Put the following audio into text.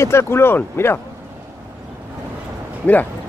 Está el culón, mirá. Mirá.